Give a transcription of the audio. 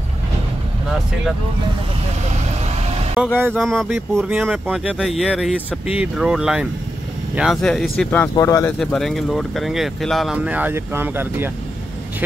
तो गाइस हम अभी पूर्णिया में पहुंचे थे। ये रही speed road line, यहाँ से इसी ट्रांसपोर्ट वाले से भरेंगे, लोड करेंगे। फिलहाल हमने आज एक काम कर दिया, 6।